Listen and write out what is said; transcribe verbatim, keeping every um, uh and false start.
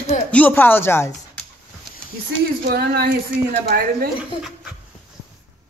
You apologize. You see he's going on, he see he not biting me.